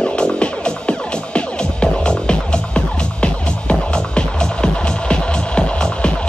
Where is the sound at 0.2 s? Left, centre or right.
Left.